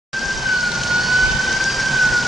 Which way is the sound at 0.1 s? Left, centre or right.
Centre.